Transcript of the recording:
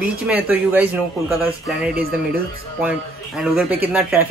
बीच में है, तो you guys know Kolkata Esplanade is the middle point and उधर पे कितना ट्रैफिक।